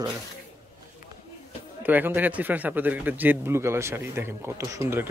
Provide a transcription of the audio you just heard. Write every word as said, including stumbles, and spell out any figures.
তো এখন দেখাচ্ছি ফ্রেন্ডস আপনাদের একটা jet blue colour sari. দেখেন কত সুন্দর একটা।